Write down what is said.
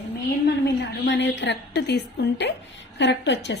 Main మనం ఈ నడుము అనేది కరెక్ట్ తీసుకుంటే కరెక్ట్ వచ్చేస్తుంది.